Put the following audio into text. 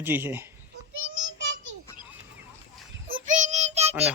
છે. અને.